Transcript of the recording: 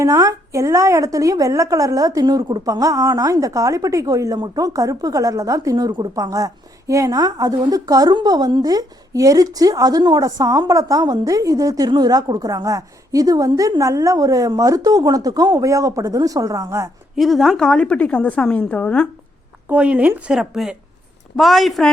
ஏன்னா எல்லா இடத்துலையும் வெள்ளை கலரில் திருநூறு கொடுப்பாங்க. ஆனால் இந்த காளிப்பட்டி கோயிலில் மட்டும் கருப்பு கலரில் தான் திருநூறு கொடுப்பாங்க. ஏன்னா அது வந்து கரும்பை வந்து எரித்து அதனோட சாம்பலை தான் வந்து இது திருநூறாக கொடுக்குறாங்க. இது வந்து நல்ல ஒரு மருத்துவ குணத்துக்கும் உபயோகப்படுதுன்னு சொல்கிறாங்க. இதுதான் காளிப்பட்டி கந்தசாமியின் கோயிலின் சிறப்பு. Bye friend.